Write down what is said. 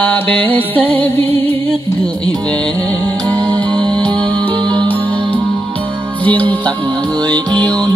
ABC viết gửi về riêng tặng người yêu.